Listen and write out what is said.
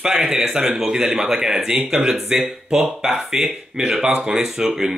Super intéressant le nouveau guide alimentaire canadien. Comme je disais, pas parfait, mais je pense qu'on est sur une